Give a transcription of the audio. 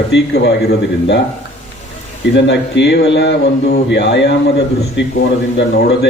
ಪ್ರತೀಕವಾಗಿರೋದ್ರಿಂದ ಇದನ್ನ ಕೇವಲ ಒಂದು ವ್ಯಾಯಾಮದ ದೃಷ್ಟಿಕೋನದಿಂದ ನೋಡದೆ.